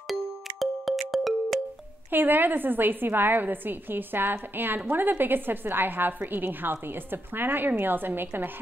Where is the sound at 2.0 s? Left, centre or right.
Right.